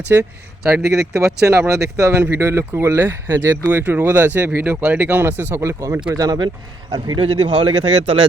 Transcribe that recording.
আছে চারিদিকে দেখতে পাচ্ছেন, আপনারা দেখতে পাবেন ভিডিও লক্ষ্য করলে। যেহেতু একটু রোদ আছে, ভিডিও কোয়ালিটি কেমন আছে সকলে কমেন্ট করে জানাবেন। আর ভিডিও যদি ভালো লেগে থাকে তাহলে।